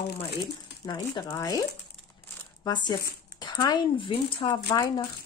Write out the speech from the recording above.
Mal eben. Nein, 3. Was jetzt kein Winter-, Weihnachten.